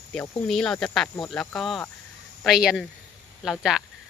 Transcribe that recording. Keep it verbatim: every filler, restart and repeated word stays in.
เดี๋ยวพรุ่งนี้เราจะตัดหมดแล้วก็ เตรียม เราจะ